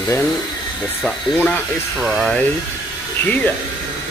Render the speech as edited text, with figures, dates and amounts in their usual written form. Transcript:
Then the sauna is right here.